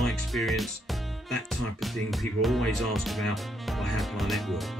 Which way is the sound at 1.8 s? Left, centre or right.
Centre.